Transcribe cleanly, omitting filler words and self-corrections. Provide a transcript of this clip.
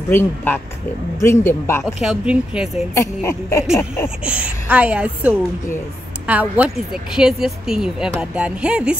Bring them back. Okay, I'll bring presents maybe. Aya, so Yes. What is the craziest thing you've ever done? Hey, this